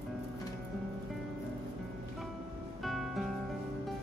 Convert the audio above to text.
(no speech)